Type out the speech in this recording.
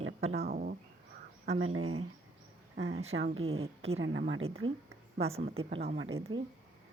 ಪಲಾವು, ಆಮೇಲೆ ಶಾವಿಗೆ ಖೀರನ್ನು ಮಾಡಿದ್ವಿ, ಬಾಸುಮತಿ ಪಲಾವ್ ಮಾಡಿದ್ವಿ.